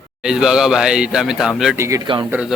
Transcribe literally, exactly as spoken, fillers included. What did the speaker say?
हेच बघा, बाहेर इथं आम्ही थांबलो तिकीट काउंटर.